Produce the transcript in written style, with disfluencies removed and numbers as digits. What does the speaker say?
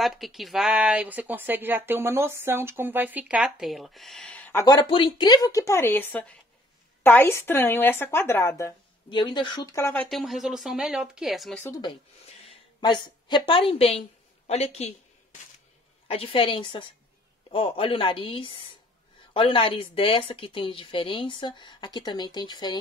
O que que vai, você consegue já ter uma noção de como vai ficar a tela. Agora, por incrível que pareça, tá estranho essa quadrada. E eu ainda chuto que ela vai ter uma resolução melhor do que essa, mas tudo bem. Mas reparem bem, olha aqui a diferença. Ó, olha o nariz. Olha o nariz dessa que tem diferença. Aqui também tem diferença.